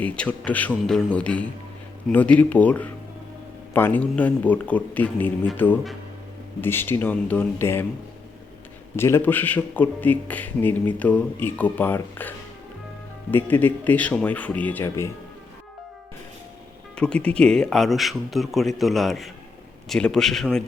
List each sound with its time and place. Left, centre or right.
0.0 s a man's voice: centre
9.0 s a man's voice: centre
13.3 s a man's voice: centre
16.9 s speech: centre